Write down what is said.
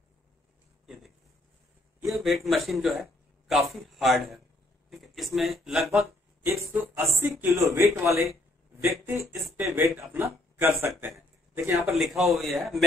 ये देखिए, ये वेट मशीन जो है काफी हार्ड है, ठीक है। इसमें लगभग 180 किलो वेट वाले व्यक्ति इस पे वेट अपना कर सकते हैं। देखिए यहाँ पर लिखा हुआ है।